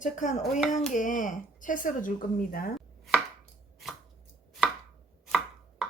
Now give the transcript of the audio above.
적한 오이 한 개 채 썰어 줄 겁니다.